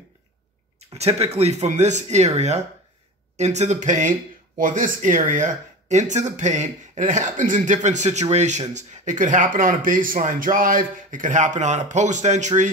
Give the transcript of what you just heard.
Typically from this area into the paint or this area into the paint, and it happens in different situations. It could happen on a baseline drive. It could happen on a post entry.